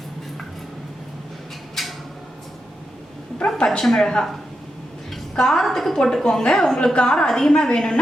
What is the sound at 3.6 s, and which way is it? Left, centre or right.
Speech, centre.